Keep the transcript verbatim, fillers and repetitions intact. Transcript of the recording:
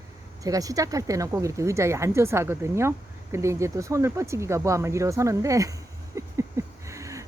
제가 시작할 때는 꼭 이렇게 의자에 앉아서 하거든요. 근데 이제 또 손을 뻗치기가 뭐하면 일어서는데.